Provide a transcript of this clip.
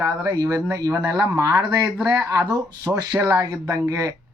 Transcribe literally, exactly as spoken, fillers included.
ಆದರೆ ಇವನ್ನ ಇವನ್ನೆಲ್ಲ ಮಾಡದೇ ಇದ್ದರೆ ಅದು ಸೋಷಿಯಲ್ ಆಗಿದ್ದಂಗೆ.